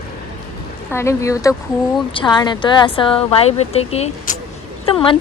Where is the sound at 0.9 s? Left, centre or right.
Centre.